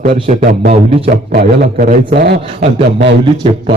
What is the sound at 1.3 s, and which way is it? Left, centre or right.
A man's voice, right.